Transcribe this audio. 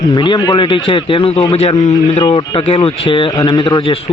Medium quality છે તેનું તો બજાર મિત્રો ટકેલું જ છે. અને મિત્રો, જે